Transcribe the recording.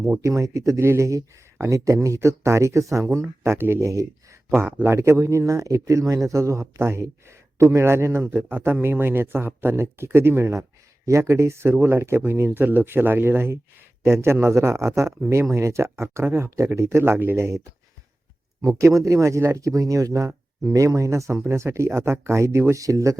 मोठी माहिती तर दिलेली आहे आणि त्यांनी इथं तारीख सांगून टाकलेली आहे. पहा, लाडक्या बहिणींना एप्रिल महिन्याचा जो हप्ता आहे तो मिळाल्यानंतर आता मे महिन्याचा हप्ता नक्की कधी मिळणार याकडे सर्व लाडक्या बहिणींचं लक्ष लागलेलं आहे. त्यांच्या नजरा आता मे महिन्याच्या 11व्या हप्त्याकडे इथं लागलेल्या आहेत. मुख्यमंत्री माझी लाडकी बहीण योजना मे महिना संपण्यासाठी आता काही दिवस शिल्लक.